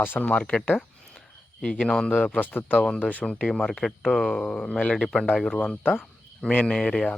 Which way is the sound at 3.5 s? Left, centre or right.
Centre.